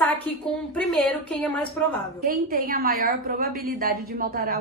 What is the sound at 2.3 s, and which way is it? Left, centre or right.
A woman's voice, right.